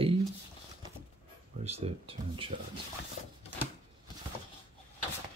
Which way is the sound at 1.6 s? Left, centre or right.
Right.